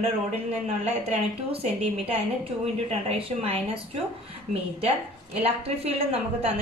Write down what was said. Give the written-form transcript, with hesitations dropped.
റോഡിൽ നിന്നുള്ള എത്രയാണ്? 2 സെൻറ്റിമീറ്റർ. അതിന് 2 into 10 raise -2 meter. Electric field നമുക്ക് തന്നിട്ടുണ്ട്.